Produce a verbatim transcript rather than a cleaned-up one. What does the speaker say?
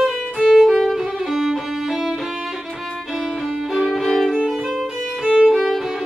(no speech)